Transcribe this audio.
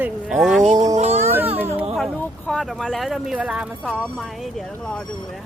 โอ้ ซึ่งไม่รู้พอลูกคลอดออกมาแล้วจะมีเวลามาซ้อมไหม เดี๋ยวต้องรอดูนะคะ